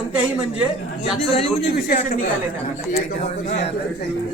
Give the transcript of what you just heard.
कोणत्याही म्हणजे ज्याचं नोटिफिकेशन निघालंय त्यांना.